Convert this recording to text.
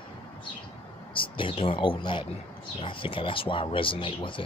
They're doing old Latin, and I think that's why I resonate with it.